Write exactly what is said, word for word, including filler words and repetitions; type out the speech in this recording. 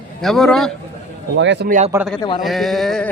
ಯಾವೂರು? ಇವಾಗ ಸುಮ್ಮನೆ ಯಾಕೆ ಪಡತಕತ್ತೆ?